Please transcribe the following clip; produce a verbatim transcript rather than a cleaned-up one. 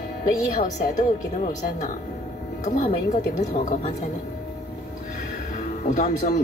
你以後成日都會見到 Rosanna，咁係咪應該點都同我講翻聲呢？我擔心。